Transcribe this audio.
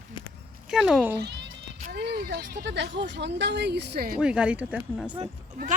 কেন? আরে রাস্তাটা দেখো, সন্ধ্যা হয়ে গেছে। ওই গাড়িটা তো এখন আছে।